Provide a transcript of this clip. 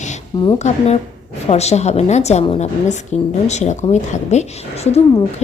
মুখ আপনার ফর্সা হবে না, যেমন আপনার স্কিন টোন সেরকমই থাকবে, শুধু মুখের।